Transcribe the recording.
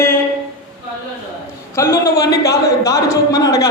కళ్ళున్న వాడిని దారి చూపమని అడగాలి.